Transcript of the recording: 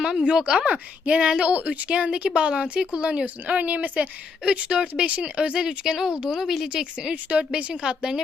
Yok ama genelde o üçgendeki bağlantıyı kullanıyorsun. Örneğin mesela 3, 4, 5'in özel üçgen olduğunu bileceksin. 3, 4, 5'in katlarını.